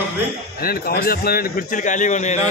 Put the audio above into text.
నేను కవర్ చేస్తున్నాను, కుర్చీలు ఖాళీగా ఉన్నాయి.